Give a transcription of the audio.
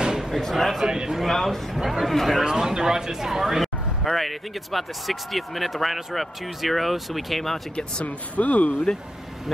So that's in the brew house. Down. All right, I think it's about the 60th minute. The Rhinos were up 2-0, so we came out to get some food.